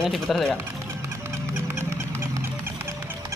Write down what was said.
Diputar ya.